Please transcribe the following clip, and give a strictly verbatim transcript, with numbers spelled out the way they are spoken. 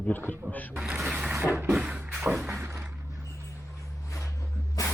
bir kırkmış.